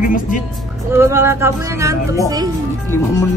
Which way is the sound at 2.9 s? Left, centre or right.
Centre.